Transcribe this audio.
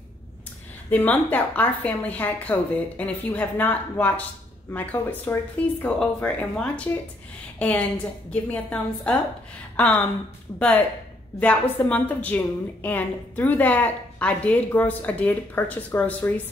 The month that our family had COVID, and if you have not watched my COVID story, please go over and watch it and give me a thumbs up. But that was the month of June, and through that, I did purchase groceries.